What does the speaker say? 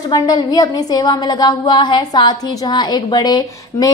मंडल भी अपनी सेवा में लगा हुआ है। साथ ही जहां एक बड़े।